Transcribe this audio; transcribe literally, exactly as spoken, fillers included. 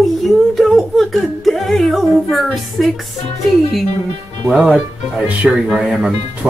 You don't look a day over sixteen. Well, I, I assure you I am. I'm twenty.